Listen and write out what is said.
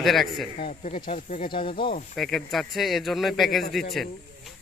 রাখছেন। হ্যাঁ, প্যাকেজ আছে তো। প্যাকেজ যাচ্ছে, এজন্যই প্যাকেজ দিচ্ছেন।